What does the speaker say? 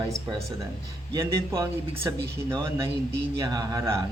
Vice President. Yan din po ang ibig sabihin, no, na hindi niya haharang.